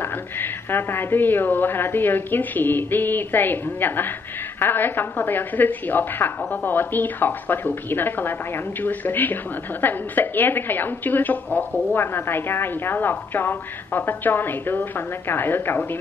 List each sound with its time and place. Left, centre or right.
0.0 s a woman's voice: left